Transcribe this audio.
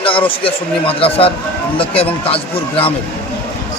রশিদিয়া সুন্নি মাদ্রাসার উল্লেখে এবং তাজপুর গ্রামের।